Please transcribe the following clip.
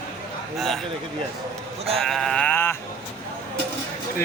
রেখে দিয়ে আসি। আহ।